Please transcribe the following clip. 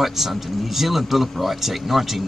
Rights under the New Zealand Bill of Rights Act.